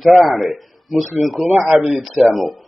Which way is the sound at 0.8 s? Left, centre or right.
Centre.